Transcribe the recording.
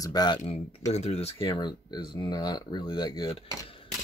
About, and looking through this camera is not really that good.